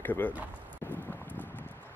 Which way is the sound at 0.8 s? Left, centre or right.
Left.